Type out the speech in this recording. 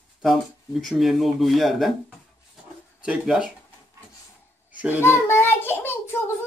Tam büküm yerinin olduğu yerden tekrar şöyle bir Merak etmeyin, çok uzun.